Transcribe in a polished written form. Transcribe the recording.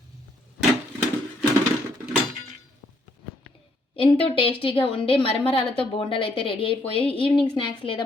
ఎంతో టేస్టీగా ఉండే మరమరాలతో బోండాలు అయితే రెడీ అయిపోయాయి. ఈవినింగ్ స్నాక్స్ లేదా